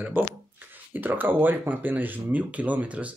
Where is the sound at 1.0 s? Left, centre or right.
Right.